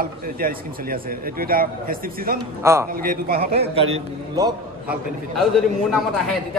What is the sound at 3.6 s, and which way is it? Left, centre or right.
A man's voice, right.